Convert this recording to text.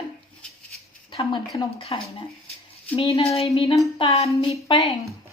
ทำเหมือนขนมไข่นะ มีเนย มีน้ำตาล มีแป้ง